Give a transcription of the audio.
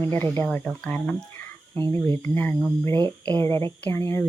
വേണ്ടി റെഡി ആവാം കേട്ടോ. കാരണം ഞങ്ങൾ വീട്ടിൽ നിന്ന് ഇറങ്ങുമ്പോഴേ 7:30-ക്കാണ് ഞങ്ങൾ.